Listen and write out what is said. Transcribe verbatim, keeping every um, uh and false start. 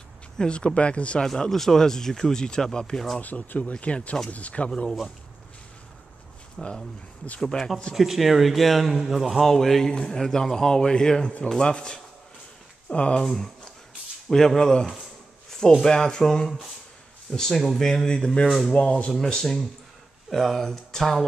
Let's go back inside the house. This also has a jacuzzi tub up here also too, but I can't tell because it's covered over. Um, let's go back up the kitchen area again, another hallway, head down the hallway here to the left. Um, we have another full bathroom, a single vanity, the mirror and walls are missing, uh, tile.